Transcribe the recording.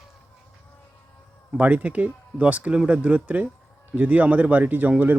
বাড়ি থেকে 10 কিলোমিটার দূরত্বে, যদিও আমাদের বাড়িটি জঙ্গলের।